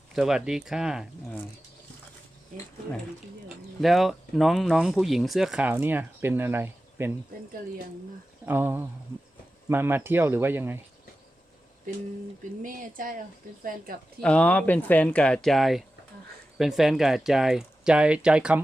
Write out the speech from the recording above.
สวัสดีค่ะ แล้วน้องผู้หญิงเสื้อขาวเนี่ยเป็นอะไรเป็น เป็นกะเหรี่ยงค่ะ อ๋อมาเที่ยวหรือว่ายังไง เป็นแม่ใจอ่ะเป็นแฟนกับที่ อ๋อเป็นแฟนกับจาย เป็นแฟนกับจายคำ